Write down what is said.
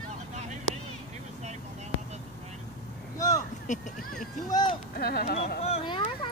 Go. 2 out.